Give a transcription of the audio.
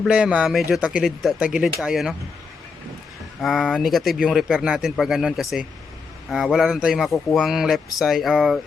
Problema, medyo tagilid tayo, no? Negative yung repair natin pag ganun kasi wala na tayong makukuhang left side.